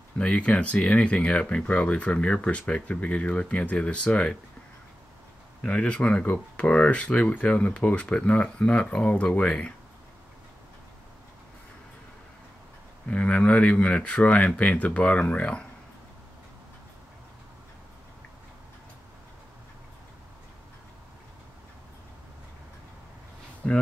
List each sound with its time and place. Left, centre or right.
0.2 s speech: centre
5.6 s speech: centre
13.0 s speech: left
23.6 s speech: centre